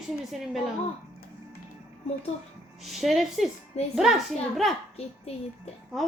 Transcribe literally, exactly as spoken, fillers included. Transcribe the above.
Şimdi senin belanı. Aha. Motor. Şerefsiz. Bırak Neyse, gitti. Şimdi, bırak. Gitti gitti.